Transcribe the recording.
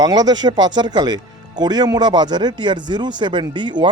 বাংলাদেশে পাচারকালে কোরিয়ামুড়া বাজারে TR 07D